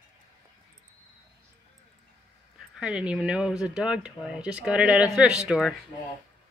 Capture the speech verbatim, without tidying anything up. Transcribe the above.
I didn't even know it was a dog toy. I just got it at a thrift store. Small.